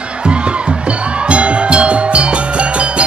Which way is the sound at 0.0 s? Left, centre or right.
Right.